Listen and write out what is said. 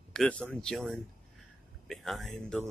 'Cause I'm chilling behind the